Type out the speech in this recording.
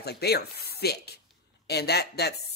Like, they are thick. And that